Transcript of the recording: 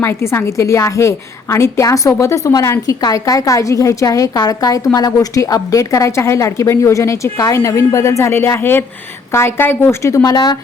माहिती सांगितलेली आहे आणि त्यासोबतच तुम्हाला आणखी काय काय काळजी घ्यायची आहे, काय काय तुम्हाला गोष्टी अपडेट करायच्या आहे, लाडकी बहीण योजनेचे काय नवीन बदल झालेले आहेत, काय काय गोष्टी तुम्हाला.